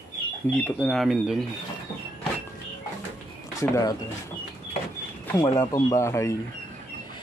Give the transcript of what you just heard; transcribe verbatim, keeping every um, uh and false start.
Nilipat na namin dun. Kasi dati, kung wala pang bahay,